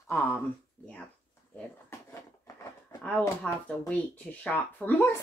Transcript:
Yeah, I will have to wait to shop for more.